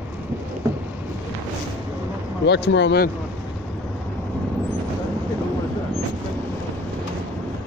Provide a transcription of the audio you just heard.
Good luck tomorrow, man.